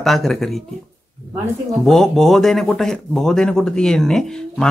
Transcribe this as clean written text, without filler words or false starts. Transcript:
කතා කර කර හිටියේ. බොහෝ දෙනෙකුට තියෙන්නේ.